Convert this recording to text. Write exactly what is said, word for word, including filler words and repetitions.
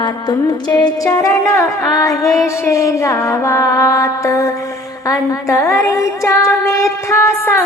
तुमचे चरण आहे शेगावात. अंतरीच्या व्यथा.